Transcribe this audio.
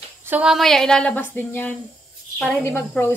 So mamaya ilalabas din yan. Para hindi mag-frozen.